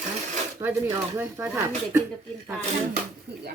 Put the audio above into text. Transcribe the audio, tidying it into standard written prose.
ถอยตัวนี้ออกเลยถอยถับ มีแต่กินกับกินปลา เผือก